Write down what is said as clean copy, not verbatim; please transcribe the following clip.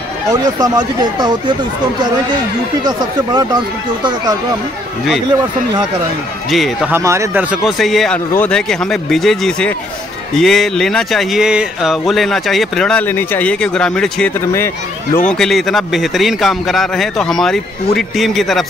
और ये सामाजिक एकता होती है। तो इसको हम चाह रहे हैं कि यूपी का सबसे बड़ा डांस प्रतियोगिता का कार्यक्रम अगले वर्ष हम यहाँ कराएंगे। जी, तो हमारे दर्शकों से ये अनुरोध है कि हमें विजय जी से ये लेना चाहिए, वो लेना चाहिए, प्रेरणा लेनी चाहिए कि ग्रामीण क्षेत्र में लोगों के लिए इतना बेहतरीन काम करा रहे हैं। तो हमारी पूरी टीम की तरफ।